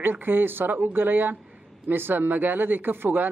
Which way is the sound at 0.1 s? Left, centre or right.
Right.